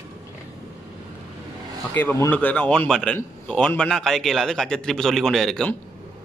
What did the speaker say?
Okay, இப்போ முன்னுக்கு நான் ஓன் பண்ணுறேன். ஸோ ஓன் பண்ணால் கதைக்க இயலாது, கச்சை திருப்பி சொல்லிக்கொண்டே இருக்கும்.